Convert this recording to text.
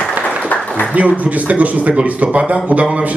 W dniu 26 listopada udało nam się